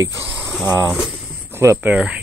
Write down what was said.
Clip there.